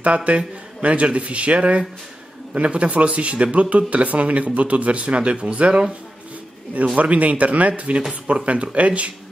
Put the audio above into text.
Manager de fișiere, ne putem folosi și de Bluetooth, telefonul vine cu Bluetooth versiunea 2.0. Vorbim de internet, vine cu suport pentru Edge.